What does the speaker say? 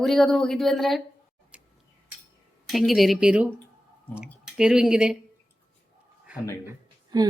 ಊರಿಗದು ಹೋಗಿದ್ವಿ ಅಂದ್ರೆ ಹೆಂಗಿದೆ ರೀ ಪೇರು? ಪೇರು ಹೆಂಗಿದೆ? ಚೆನ್ನಾಗಿದೆ.